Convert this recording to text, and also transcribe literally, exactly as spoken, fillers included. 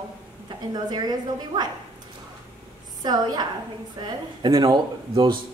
In those areas, they'll be white. So yeah, like I said. And then all those.